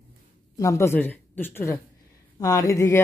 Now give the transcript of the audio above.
নামতাছে দুষ্টুরা। আর এদিকে।